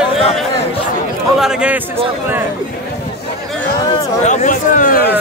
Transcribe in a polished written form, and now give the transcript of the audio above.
Whole lot of gas. Stop playing.